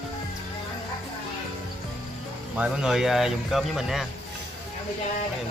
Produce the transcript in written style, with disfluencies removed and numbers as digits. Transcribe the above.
Mời mọi người dùng cơm với mình nha.